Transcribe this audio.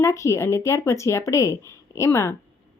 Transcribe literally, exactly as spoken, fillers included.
નાખી અને ત્યાર પછી આપણે એમાં.